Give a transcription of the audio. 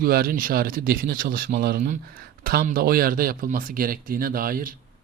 Güvercin işareti define çalışmalarının tam da o yerde yapılması gerektiğine dair.